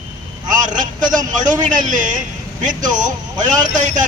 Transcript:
ಆ ರಕ್ತದ ಮಡುವಿನಲ್ಲಿ ಬಿದ್ದು ಹೊಳ್ಳಾಡ್ತಾ ಇದ್ದಾರೆ.